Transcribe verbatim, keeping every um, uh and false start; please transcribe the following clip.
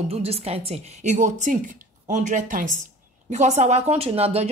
Do this kind thing, e go think hundred times, because our country na.